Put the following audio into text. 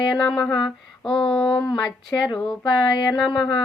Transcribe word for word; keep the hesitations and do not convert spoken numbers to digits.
నమః. ఓం మత్స్యరూపాయ నమః.